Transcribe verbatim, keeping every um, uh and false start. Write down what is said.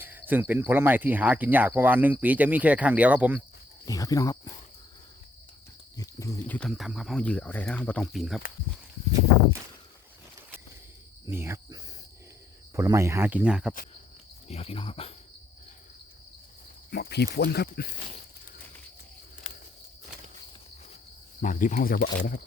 ซึ่งเป็นผลไม้ที่หากินยากเพราะว่าหนึ่งปีจะมีแค่ครั้งเดียวครับผม นี่ครับพี่น้องครับ อยู่อยู่อยู่ต่ำๆครับห้องยื้อเอาได้แล้วบ่ต้องปีนครับ นี่ครับ ผลไม้หากินยากครับ นี่ครับพี่น้องครับ หมอกผีพวนครับ หมากดิบเฮาจะบ่เอานะครับ